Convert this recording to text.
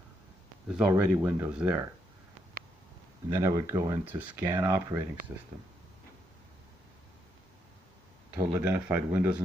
There's already Windows there. And then I would go into Scan Operating System. Total identified Windows.